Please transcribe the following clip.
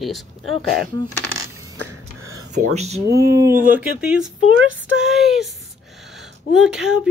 Okay. Force. Ooh, look at these force dice. Look how